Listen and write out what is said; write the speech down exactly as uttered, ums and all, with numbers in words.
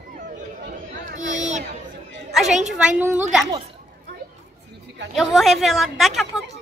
E a gente vai num lugar. Eu vou revelar daqui a pouquinho.